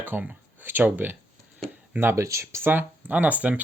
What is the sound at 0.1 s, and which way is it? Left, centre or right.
Speech, right.